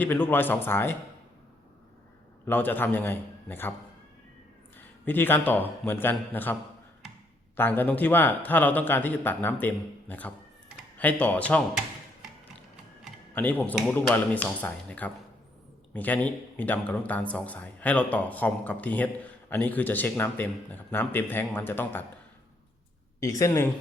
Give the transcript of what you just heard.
ที่เป็นลูกลอยสองสาย เราจะทำยังไงนะครับ วิธีการต่อเหมือนกันนะครับ ต่างกันตรงที่ว่าถ้าเราต้องการที่จะตัดน้ำเต็มนะครับ ให้ต่อช่อง อันนี้ผมสมมุติลูกลอยเรามี 2 สายนะครับ มีแค่นี้มีดำกับน้ำตาล 2 สาย ให้เราต่อ COM กับ TH อันนี้คือจะเช็คน้ำเต็มนะครับ น้ำเต็มแท้งมันจะต้องตัด อีกเส้นหนึ่ง